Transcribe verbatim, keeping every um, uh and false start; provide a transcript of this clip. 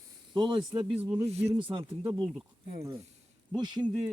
Dolayısıyla biz bunu yirmi santimde bulduk. Evet. Bu şimdi.